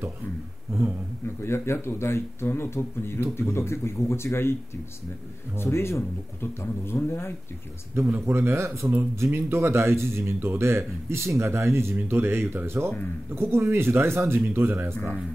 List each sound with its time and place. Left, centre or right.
1.4 s speech: left
5.6 s speech: left
7.9 s speech: right